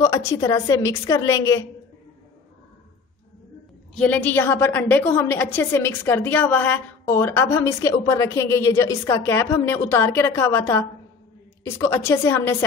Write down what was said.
को अच्छी तरह से मिक्स कर लेंगे। ये लें जी, यहाँ पर अंडे को हमने अच्छे से मिक्स कर दिया हुआ है और अब हम इसके ऊपर रखेंगे ये जो इसका कैप हमने उतार के रखा हुआ था, इसको अच्छे से हमने।